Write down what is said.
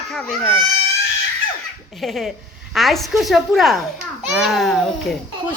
খাবে। হ্যাঁ, আইস করছো পুরা? হ্যাঁ, ওকে।